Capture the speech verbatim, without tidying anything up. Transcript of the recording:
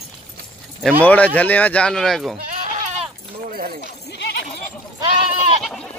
ये मोड़ झले जानवर को। मोड़ झले।